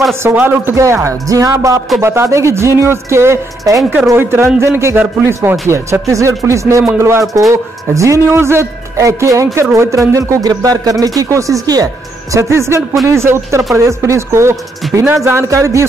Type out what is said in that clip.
पर सवाल उठ गया है। जी हां, अब आपको बता दें कि जी न्यूज के एंकर रोहित रंजन के घर पुलिस पहुंची है। छत्तीसगढ़ पुलिस ने मंगलवार को जी न्यूज के एंकर रोहित रंजन को गिरफ्तार करने की कोशिश की है। छत्तीसगढ़ पुलिस उत्तर प्रदेश पुलिस को बिना जानकारी दिए।